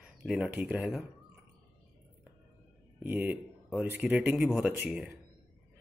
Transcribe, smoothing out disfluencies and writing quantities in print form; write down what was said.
लेना ठीक रहेगा ये। और इसकी रेटिंग भी बहुत अच्छी है।